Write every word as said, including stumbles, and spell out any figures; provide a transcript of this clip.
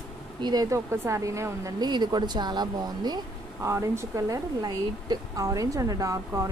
ఇదైతే ఒక్క శారీనే ఉందండి. ఇది కూడా చాలా బాగుంది. Orange colour, light orange and dark orange.